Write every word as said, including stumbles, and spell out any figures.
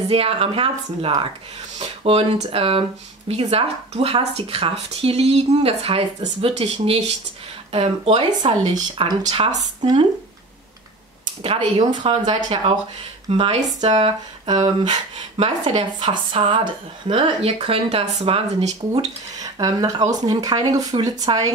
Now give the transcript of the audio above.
Sehr am Herzen lag. Und ähm, wie gesagt, du hast die Kraft hier liegen. Das heißt, es wird dich nicht ähm, äußerlich antasten. Gerade ihr Jungfrauen seid ja auch Meister, ähm, Meister der Fassade. Ne? Ihr könnt das wahnsinnig gut. Ähm, nach außen hin keine Gefühle zeigen.